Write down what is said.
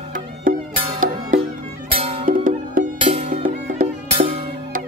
(no speech)